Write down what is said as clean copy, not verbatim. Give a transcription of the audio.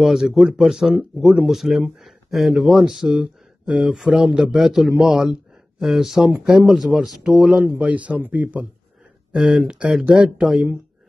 Was a good person, good Muslim, and once from the Baitul Mal, some camels were stolen by some people. And at that time,